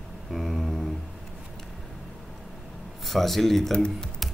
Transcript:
Facilitan.